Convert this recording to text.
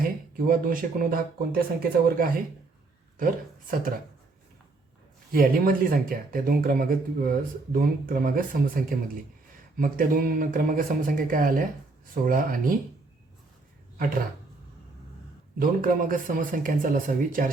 आहे किंवा 289 हा कोणत्या संख्येचा वर्ग आहे? तर 17. ही आली मधली संख्या त्या दोन क्रमागत समसंख्येमधली. मग त्या दोन क्रमागत समसंख्या काय आल्या? 16 आणि 18. दोन क्रमागत समसंख्यांचा लसावी 4.